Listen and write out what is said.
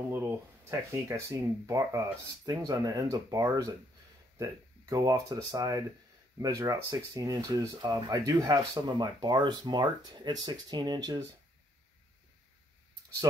Little technique. I've seen things on the ends of bars that go off to the side, measure out 16 inches. I do have some of my bars marked at 16 inches. So.